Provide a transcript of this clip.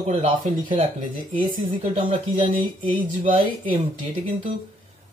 করে রাফে লিখে রাখলে যে S is equal to আমরা কি জানি? H by M T. এটা কিন্তু।